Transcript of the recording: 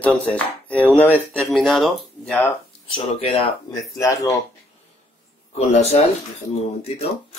Entonces, una vez terminado, ya solo queda mezclarlo con la sal. Dejadme un momentito.